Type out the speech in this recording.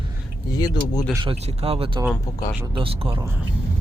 Їду, буде що цікаве, то вам покажу. До скорого.